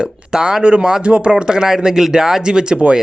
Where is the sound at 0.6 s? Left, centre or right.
Right.